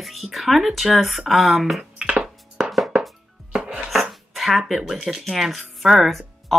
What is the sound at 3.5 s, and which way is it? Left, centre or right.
Chopping, centre.